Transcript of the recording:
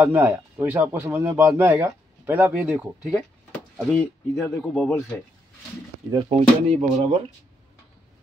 बाद में आया, तो इसे आपको समझ में बाद में आएगा, पहले आप ये देखो, ठीक है। अभी इधर देखो बबल्स है, इधर पहुंचा नहीं बराबर।